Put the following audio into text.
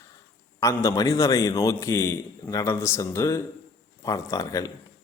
அந்த மனிதரை நோக்கி நடந்து சென்று பார்த்தார்கள்.